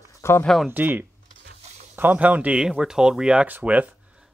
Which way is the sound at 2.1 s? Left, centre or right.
Right.